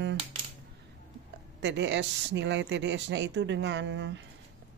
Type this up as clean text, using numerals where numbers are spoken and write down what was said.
TDS, nilai TDS-nya itu dengan.